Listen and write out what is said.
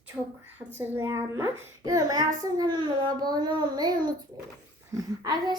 Çok hatırlayanlar yoruma yazsın, kanalıma abone olmayı unutmayın. Arkadaşlar.